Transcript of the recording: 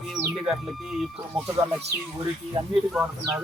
ఉల్లిగడ్డలకి, ఇప్పుడు మొక్కజొన్నకి, వరికి అన్నిటికీ వాడుతున్నారు.